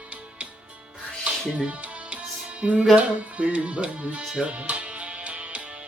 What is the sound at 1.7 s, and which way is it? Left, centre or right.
Music, right.